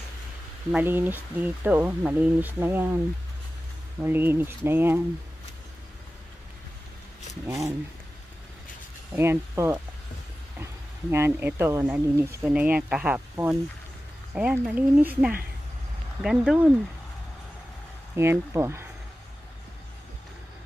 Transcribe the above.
Malinis dito, oh. Malinis na yan. Malinis na yan. Ayan. Ayan po. Ayan, ito, nalinis ko na yan kahapon. Ayan, malinis na. Gandun. Ayan po.